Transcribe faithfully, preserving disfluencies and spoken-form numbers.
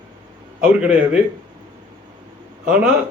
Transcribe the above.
அவர் கிடையாது. ஆனால்.